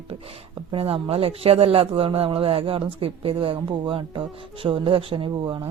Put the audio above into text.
അപ്പം പിന്നെ നമ്മളെ ലക്ഷ്യം അതല്ലാത്തതുകൊണ്ട് നമ്മൾ വേഗം അവിടെ സ്കിപ്പ് ചെയ്ത് വേഗം പോവുകയാണ് കേട്ടോ. ഷൂവിന്റെ സെക്ഷനിൽ പോവുകയാണ്.